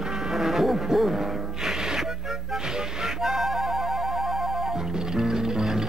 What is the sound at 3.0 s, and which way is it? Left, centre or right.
Music, centre.